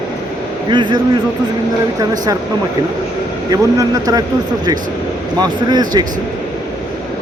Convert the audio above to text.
120-130 bin lira bir tane serpme makine. E bunun önüne traktör süreceksin. Mahsulü ezeceksin.